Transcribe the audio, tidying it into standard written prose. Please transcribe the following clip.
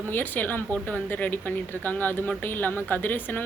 முயற்சியெல்லாம் போட்டு வந்து ரெடி பண்ணிட்டு இருக்காங்க. அது மட்டும் இல்லாமல் கதிரேசனும்.